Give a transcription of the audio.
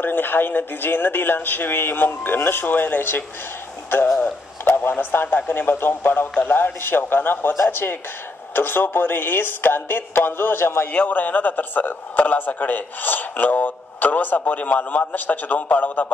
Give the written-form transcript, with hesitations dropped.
نهایي نتیجې نه دي اعلان شوي، موږ نه شو ویلی چې د افغانستان ټاکنې به دوم پړاو ته لاړې شي او که نه، خو دا چې تر څو پورې هېڅ کاندید 50+1 رایه نه ده ترلاسه کړې، نو تر اوسه پورې معلومات نشته چې دوم پړاو ته.